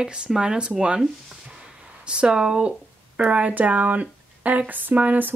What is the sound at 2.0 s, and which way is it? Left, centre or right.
Speech, centre.